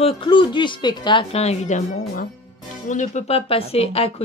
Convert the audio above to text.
Clou du spectacle, hein, évidemment. Hein. On ne peut pas passer à côté.